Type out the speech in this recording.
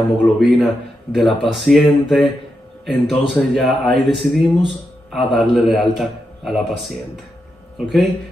Hemoglobina de la paciente. Entonces ya ahí decidimos a darle de alta a la paciente. ¿Ok?